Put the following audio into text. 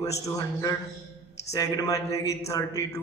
To 100, second बन जाएगी 32।